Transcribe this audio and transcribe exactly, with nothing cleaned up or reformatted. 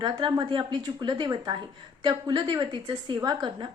नवरात्रामध्ये आपली जी कुलदेवता आहे त्या कुलदेवतेचं सेवा करणं.